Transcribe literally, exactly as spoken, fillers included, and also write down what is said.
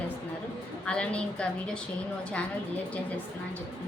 చేస్తున్నారు. అలానే ఇంకా వీడియోస్ చేయను, ఛానల్ డిలీట్ చేసేస్తున్నా అని చెప్తున్నారు.